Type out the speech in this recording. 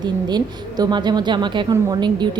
দিন দিন। তো মাঝে মাঝে আমাকে এখন মর্নিং ডিউটি।